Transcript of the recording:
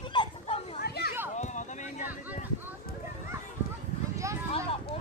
Oğlum adam engelledi.